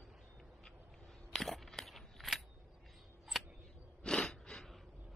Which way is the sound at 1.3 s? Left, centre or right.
Centre.